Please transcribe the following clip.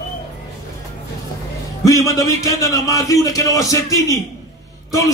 Wili mada vei keda na Maciu na kena wase 10,